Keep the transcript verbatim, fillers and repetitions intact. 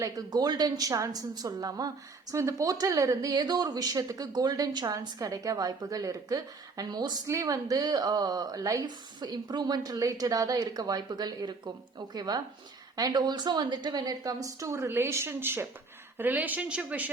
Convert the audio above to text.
Like golden சான்ஸ்னு சொல்லலாமா? So இந்த போர்ட்டல்ல இருந்து ஏதோ ஒரு விஷயத்துக்கு கோல்டன் சான்ஸ் கிடைக்க வாய்ப்புகள் இருக்கு. அண்ட் மோஸ்ட்லி வந்து லைஃப் இம்ப்ரூவ்மெண்ட் ரிலேட்டடாக தான் இருக்க வாய்ப்புகள் இருக்கும், ஓகேவா? அண்ட் ஆல்சோ வந்துட்டு when it comes to relationship relationship விஷயம்.